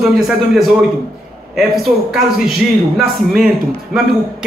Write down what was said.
2017, 2018. Professor Carlos Vigílio, Nascimento, meu amigo.